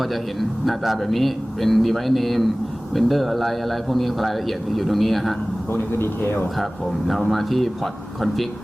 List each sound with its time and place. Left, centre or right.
0.0 s speech: centre
5.9 s speech: left
7.1 s speech: centre